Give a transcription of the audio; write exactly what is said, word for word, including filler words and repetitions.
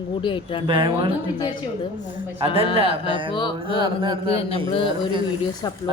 കൂടിയായിട്ടാണ് വന്നിട്ടുണ്ടായിരുന്നത്. അതല്ല. അപ്പോൾ നിങ്ങൾക്ക് നമ്മൾ ഒരു വീഡിയോസ് അപ്ലോഡ്.